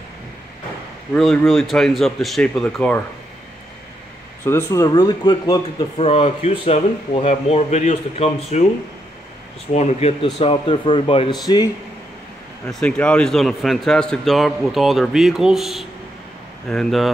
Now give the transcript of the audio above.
Really, really tightens up the shape of the car. So this was a really quick look at the Q7. We'll have more videos to come soon. Just wanted to get this out there for everybody to see. I think Audi's done a fantastic job with all their vehicles. And